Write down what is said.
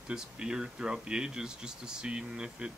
this beer throughout the ages just to see if it